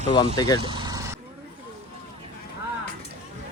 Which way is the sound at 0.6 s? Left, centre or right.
Centre.